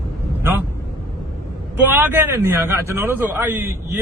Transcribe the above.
နော်။ သွားခဲ့တဲ့နေရာက ကျွန်တော်တို့ဆို အဲ့